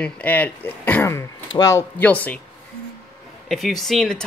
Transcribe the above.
Well, you'll see. If you've seen the